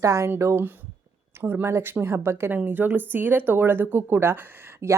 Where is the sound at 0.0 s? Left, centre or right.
Right.